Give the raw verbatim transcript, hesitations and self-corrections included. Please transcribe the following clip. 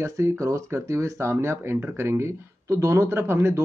से क्रॉस करते हुए सामने आप एंटर करेंगे तो दोनों तरफ हमने दो।